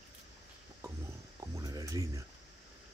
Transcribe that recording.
Como una gallina.